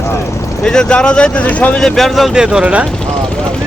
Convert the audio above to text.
এই যে যারা যাইতেছে সবই যে বেড়জাল দিয়ে ধরে না?